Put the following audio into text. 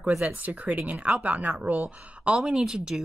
Prerequisites to creating an outbound NAT rule, all we need to do